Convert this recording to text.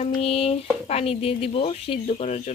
আমি পানি দিয়ে দিব সিদ্ধ করার জন্য।